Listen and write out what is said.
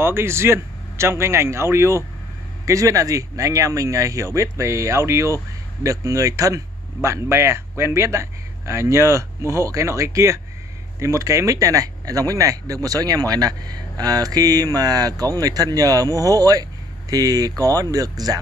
Có cái duyên trong cái ngành audio. Cái duyên là gì? Là anh em mình hiểu biết về audio, được người thân, bạn bè quen biết đấy, nhờ mua hộ cái nọ cái kia. Thì một cái mic này này, dòng mic này được một số anh em hỏi là khi mà có người thân nhờ mua hộ ấy thì có được giảm.